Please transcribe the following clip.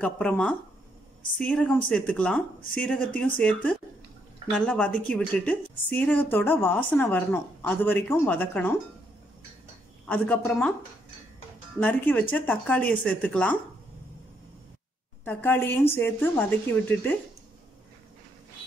அப்புறமா சீரகம் சேர்த்துக்கலாம். சீரகத்தையும் சேர்த்து நல்லா வதக்கி விட்டுட்டு சீரகத்தோட வாசனை வரணும், அது வரைக்கும் வதக்கணும். அதுக்கப்புறமா நறுக்கி வச்ச தக்காளியை சேர்த்துக்கலாம். தக்காளியையும் சேர்த்து வதக்கி விட்டுட்டு.